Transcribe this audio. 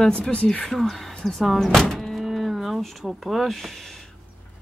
Un petit peu, c'est flou. Ça s'en vient. Non, je suis trop proche.